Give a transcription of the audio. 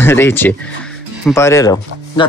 Rece. Îmi pare rău. Gata.